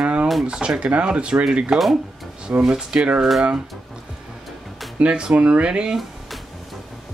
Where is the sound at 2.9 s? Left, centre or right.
Right.